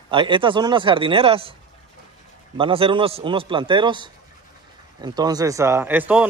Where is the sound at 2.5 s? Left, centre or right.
Centre.